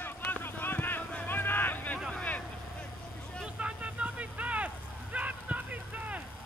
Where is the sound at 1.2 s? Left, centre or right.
Left.